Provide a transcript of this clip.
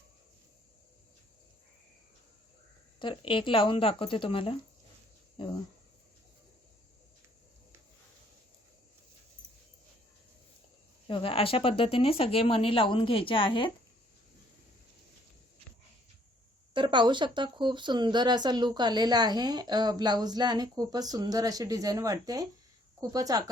तर एक लावून दाखवते तुम्हाला. हे बघा, अशा पद्धतीने सगळे मणी लावून घ्यायचे आहेत. तर पाहू शकता खूप सुंदर असा लुक आलेला आहे ब्लाऊजला आणि खूपच सुंदर अशी डिझाईन वाटते, खूपच.